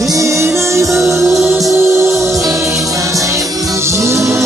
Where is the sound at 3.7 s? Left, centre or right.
Right.